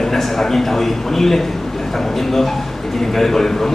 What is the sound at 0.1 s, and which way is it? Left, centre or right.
A man's voice, centre.